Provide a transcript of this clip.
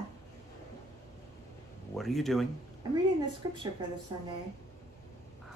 What are you doing? I'm reading the scripture for this Sunday.